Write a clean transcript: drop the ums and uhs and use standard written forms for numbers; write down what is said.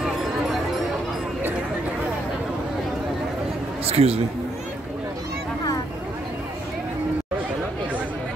Excuse me.